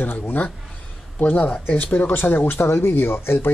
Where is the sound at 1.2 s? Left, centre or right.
Left.